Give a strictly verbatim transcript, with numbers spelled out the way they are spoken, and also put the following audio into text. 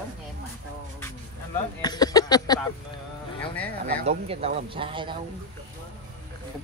Em mà sao? Anh lớn em nhưng mà anh làm Anh làm đúng chứ đâu làm sai đâu.